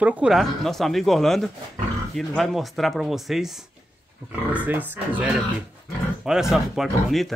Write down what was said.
procurar nosso amigo Orlando, que ele vai mostrar para vocês o que vocês quiserem aqui. Olha só que porca bonita.